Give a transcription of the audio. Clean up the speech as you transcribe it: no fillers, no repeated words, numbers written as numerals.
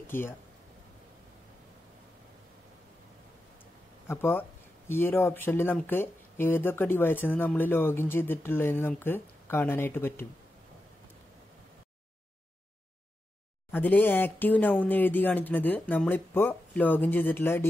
ചെയ്യുക. അപ്പോൾ ഈ ഒരു ഓപ്ഷനിൽ നമുക്ക് ഏതൊക്കെ ഡിവൈസിൽ നിന്ന് നമ്മൾ ലോഗിൻ ചെയ്തിട്ടുള്ളതെന്ന് നമുക്ക് കാണാനായിട്ട് പറ്റും. അതിൽ ആക്റ്റീവ് now എന്ന് എഴുതി കാണിക്കുന്നത് നമ്മളിപ്പോൾ ലോഗിൻ ചെയ്തിട്ടുള്ള.